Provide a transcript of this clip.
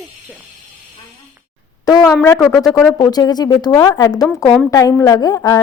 তো আমরা টোটোতে করে পৌঁছে গেছি বেথুয়া, একদম কম টাইম লাগে। আর